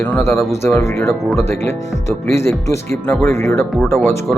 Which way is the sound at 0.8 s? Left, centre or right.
Left.